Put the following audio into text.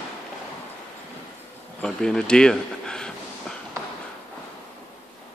By being a deer.